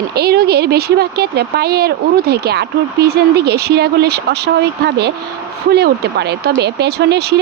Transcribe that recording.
এই রোগের বেশিরভাগ ক্ষেত্রে পায়ের উরু থেকে হাঁটুর পিছন দিকে শিরাগুলি অস্বাভাবিকভাবে ফুলে উঠতে পারে, তবে পেছনের শিরা।